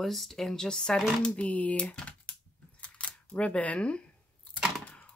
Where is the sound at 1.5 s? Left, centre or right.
Left.